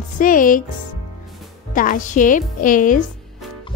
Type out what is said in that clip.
6. The shape is.